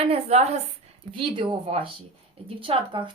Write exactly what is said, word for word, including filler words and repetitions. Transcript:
Мене зараз відео ваші. Дівчатка,